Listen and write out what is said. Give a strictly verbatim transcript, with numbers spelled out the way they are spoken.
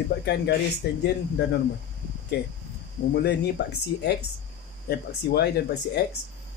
Melibatkan garis tangent dan normal. Okey. Mula-mula ni paksi X, eh paksi Y dan paksi X.